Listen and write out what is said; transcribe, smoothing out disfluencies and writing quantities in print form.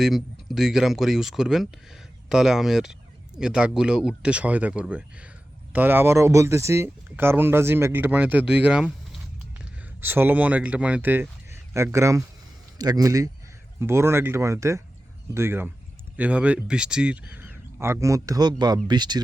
2 গ্রাম করে ইউজ করবেন, তাহলে আমের এ দাগগুলো উঠতে সহায়তা করবে। তাহলে আবারও বলতেছি, কার্বনডাজিম 1 লিটার পানিতে 2 গ্রাম, সলোমন 1 লিটার পানিতে 1 গ্রাম 1 মিলি, বোরন 1 লিটার পানিতে 2 গ্রাম। এভাবে বৃষ্টির আগ মুহূর্তে হোক বা বৃষ্টির।